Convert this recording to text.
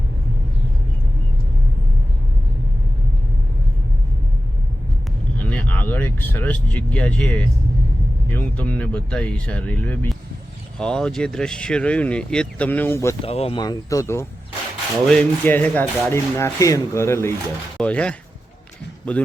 અને આગળ એક સરસ જગ્યા છે એ હું તમને બતાવીશ. આ રેલવે બી આ જે દ્રશ્ય રહ્યું ને એ જ તમને હું બતાવવા માંગતો હતો. હવે એમ કહે છે કે આ ગાડી નાખી અને ઘરે લઈ જાઓ છે બધું.